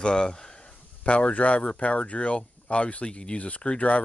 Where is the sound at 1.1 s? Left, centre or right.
Left.